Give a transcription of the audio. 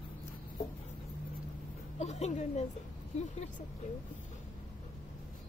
Oh my goodness. You're so cute.